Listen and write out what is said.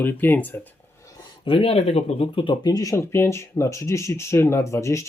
500. Wymiary tego produktu to 55 na 33 na 20.